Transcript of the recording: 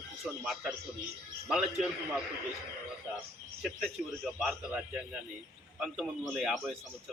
కూర్చొని మాట్లాడుకొని మళ్ళీ చేర్పు మార్పులు చేసిన తర్వాత చిట్ట చివరిగా భారత రాజ్యాంగాన్ని 1950 సంవత్సరం.